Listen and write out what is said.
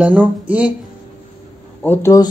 Plano y otros.